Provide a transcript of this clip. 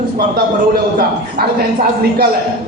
स्पर्धा भरवल्या होता. अरे, त्यांचा आज निकाल आहे.